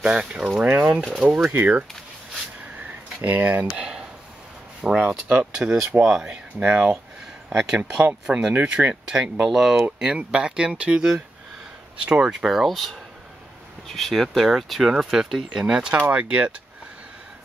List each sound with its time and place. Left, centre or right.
0.0 s speech: centre
0.7 s speech: right
3.2 s speech: right
3.6 s speech: centre
5.4 s speech: centre
8.0 s speech: right
8.6 s speech: centre
12.4 s speech: centre
13.9 s speech: centre
15.6 s speech: centre